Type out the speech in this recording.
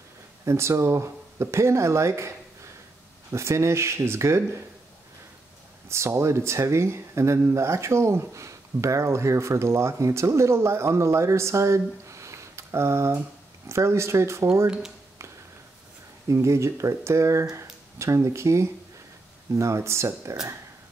And so the pin I like, the finish is good, it's solid, it's heavy, and then the actual barrel here for the locking, it's a little light on the lighter side, fairly straightforward. Engage it right there, turn the key, now it's set there.